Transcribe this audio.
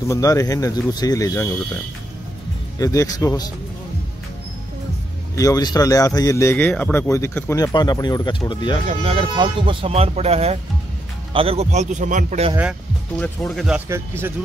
बंदा रहे न जरूर से ये ले जाएंगे उधर। ये देख सको हो, ये अब जिस तरह ले आया था ये ले गए, अपना कोई दिक्कत को नहीं, अपन अपनी ओर का छोड़ दिया। घर में अगर फालतू को सामान पड़ा है, अगर कोई फालतू सामान पड़ा है तो उन्हें छोड़ के जा सके, किसी जरूरत।